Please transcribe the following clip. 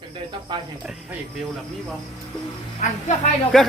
ได้ตับปลาแห่งพระเอกเบลหลับนี่บ่ อันเครือข่ายเดียว เครือ